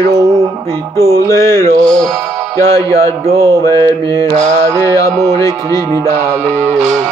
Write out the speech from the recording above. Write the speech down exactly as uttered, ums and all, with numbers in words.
Un pistolero, che dove mirare, amore criminale.